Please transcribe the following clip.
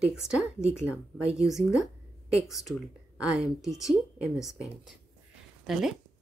টেক্সটটা লিখলাম by using the text tool, "I am teaching MS Paint." তাহলে।